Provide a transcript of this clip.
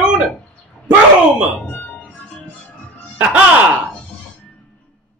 Boom! Ha ha!